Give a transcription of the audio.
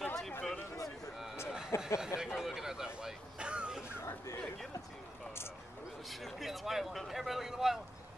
Team photo this year? I think we're looking at that white. Yeah, get a team photo. Look at the white one. Everybody look at the white one.